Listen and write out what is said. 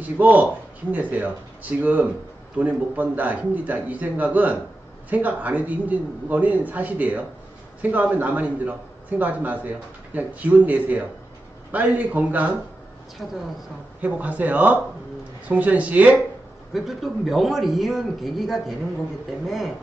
시고 힘내세요. 지금 돈을 못 번다, 힘들다 이 생각은 생각 안 해도 힘든 거는 사실이에요. 생각하면 나만 힘들어. 생각하지 마세요. 그냥 기운 내세요. 빨리 건강 찾아서 회복하세요. 송시현 씨. 그것도 또 명을 이은 계기가 되는 거기 때문에.